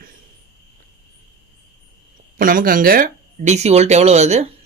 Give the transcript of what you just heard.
இப்போ நமக்கு அங்கே டிசி வோல்ட் எவ்வளோ வருது?